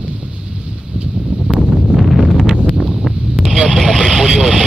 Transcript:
Ему прикурил.